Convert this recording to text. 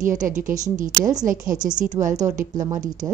Education details like HSC 12th or diploma details.